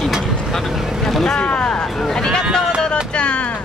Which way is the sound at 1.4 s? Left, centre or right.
Left.